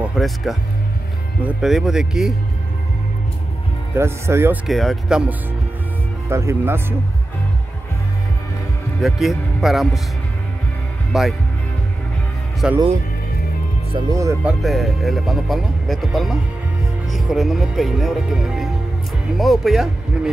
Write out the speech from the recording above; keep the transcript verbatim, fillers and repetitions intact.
Fresca. Nos despedimos de aquí. Gracias a Dios que aquí estamos. Está el gimnasio. Y aquí paramos. Bye. Saludos. Saludos de parte del hermano Palma, Beto Palma. Híjole, no me peiné ahora que me vi. Ni modo, pues ya. Me